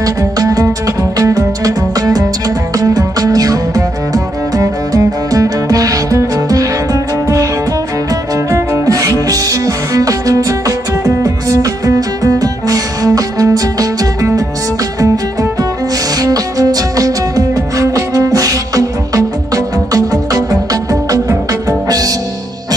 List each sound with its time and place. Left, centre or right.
0.0 s music: right
16.2 s music: right